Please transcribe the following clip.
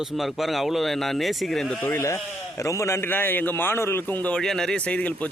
சந்தோஷமாக இருக்கு பாருங்கள். அவ்வளோ நான் நேசிக்கிறேன் இந்த தொழிலை. ரொம்ப நன்றிண்ணா. எங்கள் மாணவர்களுக்கு உங்கள் வழியாக நிறைய செய்திகள் போச்சு.